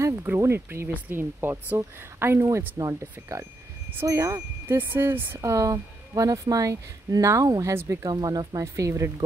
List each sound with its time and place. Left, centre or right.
0.0 s a sound: right
0.4 s a woman's voice: right
5.4 s speech: right